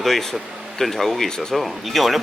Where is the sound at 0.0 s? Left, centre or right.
Centre.